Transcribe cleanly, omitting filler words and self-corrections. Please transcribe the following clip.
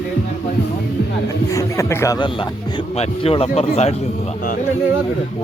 അതല്ല, മറ്റു അപ്പുറത്തെ സൈഡിൽ നിന്നതാ.